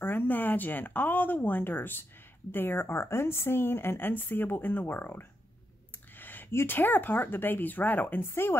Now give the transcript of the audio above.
Or imagine all the wonders there are unseen and unseeable in the world. You tear apart the baby's rattle and see what